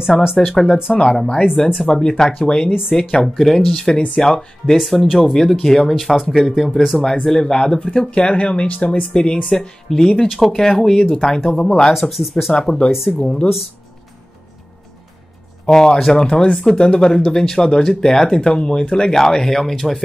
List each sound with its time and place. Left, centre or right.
0.2 s speech: centre
0.9 s speech: centre
3.9 s speech: left; by 7.0 s centre
7.0 s speech: centre
8.6 s speech: left
9.1 s speech: centre
9.6 s speech: centre
11.9 s speech: centre
12.5 s speech: centre
15.6 s speech: centre
16.3 s speech: left; by 20.0 s centre